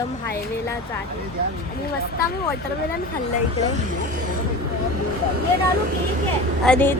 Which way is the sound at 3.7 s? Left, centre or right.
Right.